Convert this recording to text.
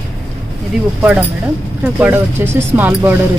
ఇది ఉప్పాడ మేడం. ఉప్పాడ వచ్చేసి small border.